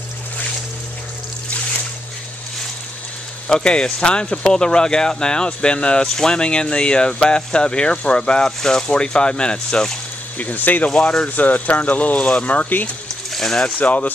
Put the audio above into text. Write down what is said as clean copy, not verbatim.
Okay, it's time to pull the rug out now. It's been swimming in the bathtub here for about 45 minutes. So you can see the water's turned a little murky, and that's all the